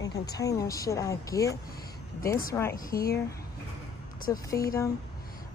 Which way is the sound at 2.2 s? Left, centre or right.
Left.